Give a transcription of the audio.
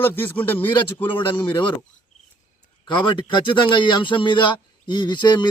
తీసుకుంటే మీరు వచ్చి కూలగొట్టడానికి మీరు ఎవరు? కాబట్టి ఖచ్చితంగా ఈ అంశం మీద, ఈ విషయం మీద.